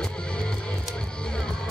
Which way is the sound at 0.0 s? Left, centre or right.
Centre.